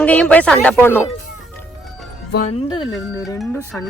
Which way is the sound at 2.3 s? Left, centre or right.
Left.